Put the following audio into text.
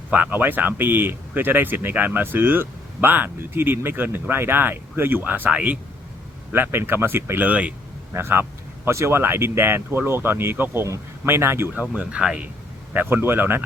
ฝากเอาไว้ 3 ปี เพื่อจะได้สิทธิ์ในการมาซื้อบ้านหรือที่ดินไม่เกิน 1 ไร่ได้ เพื่ออยู่อาศัย และเป็นกรรมสิทธิ์ไปเลยนะครับเพราะเชื่อว่าหลายดินแดนทั่วโลกตอนนี้ก็คงไม่น่าอยู่เท่าเมืองไทย แต่คนรวยเหล่านั้น